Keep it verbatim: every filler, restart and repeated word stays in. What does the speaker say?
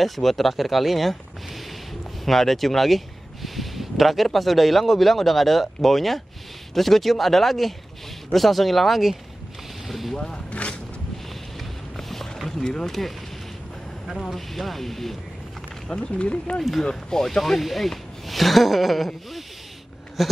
Guys, buat terakhir kalinya nggak ada cium lagi. Terakhir pas udah hilang gue bilang udah nggak ada baunya. Terus gue cium ada lagi. Terus langsung hilang lagi. Berdua lah. Lu sendiri lo, Cek. Kan harus ganjil. Kan lu sendiri ganjil. Kocok. Oh iya, eh.